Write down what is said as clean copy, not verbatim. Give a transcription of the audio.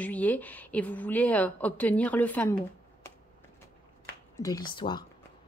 Juillet et vous voulez obtenir le fin mot de l'histoire.